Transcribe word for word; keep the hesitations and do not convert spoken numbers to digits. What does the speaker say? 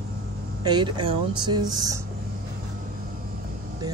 Eight ounces.